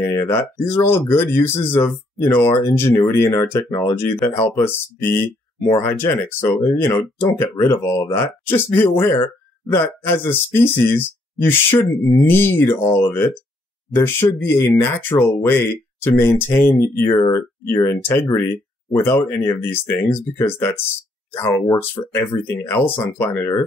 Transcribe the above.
any of that. These are all good uses of, you know, our ingenuity and our technology that help us be more hygienic. So, you know, don't get rid of all of that. Just be aware that as a species, you shouldn't need all of it. There should be a natural way to maintain your integrity without any of these things, because that's how it works for everything else on planet Earth.